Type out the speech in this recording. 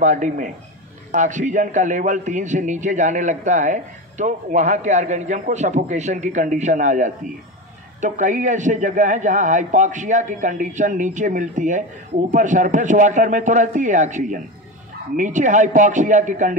Body में oxygen का level 3 से नीचे जाने लगता है तो वहाँ के ऑर्गेनिज्म को सफोकेशन की कंडीशन आ जाती है। तो कई ऐसे जगह हैं जहाँ हाइपॉक्सिया की कंडीशन नीचे मिलती है, ऊपर सरफेस वाटर में तो रहती है ऑक्सीजन, नीचे हाइपॉक्सिया की कंडीशन।